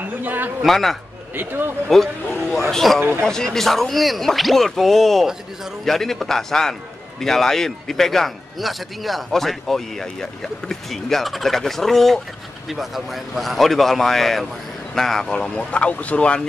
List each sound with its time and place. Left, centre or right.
0.2 s speech: right
0.7 s a man's voice: centre
1.3 s speech: right
1.9 s a man's voice: centre